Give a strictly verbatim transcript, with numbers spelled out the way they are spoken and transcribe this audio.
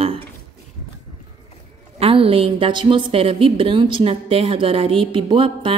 Além da atmosfera vibrante na terra do Araripe, boa parte